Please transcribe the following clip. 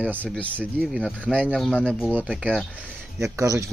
Я собі сидів, і натхнення в мене було таке, як кажуть, в